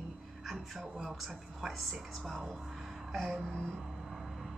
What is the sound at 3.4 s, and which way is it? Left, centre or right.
Vehicle, centre.